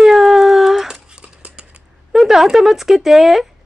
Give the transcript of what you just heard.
やー。ロンタン頭つけて。